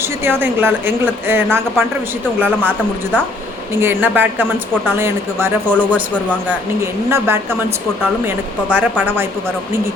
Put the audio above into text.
விஷயத்தையாவது எங்களை நாங்கள் பண்ணுற விஷயத்தை உங்களால் மாற்ற முடிஞ்சுதா? நீங்கள் என்ன பேட் கமெண்ட்ஸ் போட்டாலும் எனக்கு வர ஃபாலோவர்ஸ் வருவாங்க. நீங்கள் என்ன பேட் கமெண்ட்ஸ் போட்டாலும் எனக்கு இப்போ வர பண வாய்ப்பு வரும். நீங்கள்.